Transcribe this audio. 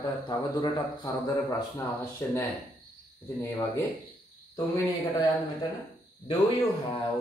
තව දුරටත් කරදර ප්‍රශ්න අවශ්‍ය නැහැ. ඉතින් මේ වගේ තුන්වෙනි එකට යන්න මෙතන. Do you have